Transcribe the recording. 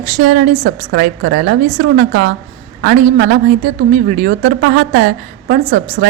Share आणि subscribe करायला विसरू नका. आणि मला माहिती आहे तुम्ही व्हिडिओ तर पाहताय, पण सबस्क्राईब.